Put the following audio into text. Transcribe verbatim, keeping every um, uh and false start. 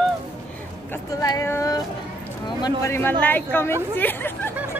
कस्तो लाग्यो? मन परेमा like, comment, share.